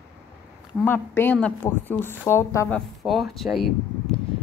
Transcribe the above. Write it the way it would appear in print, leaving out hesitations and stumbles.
Uma pena porque o sol estava forte aí.